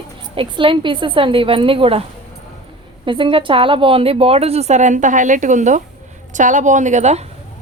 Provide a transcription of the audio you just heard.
Excellent pieces అండి ఇవన్నీ కూడా. నిజంగా చాలా బాగుంది. బార్డర్ చూసారా ఎంత హైలైట్గా ఉందో, చాలా బాగుంది కదా.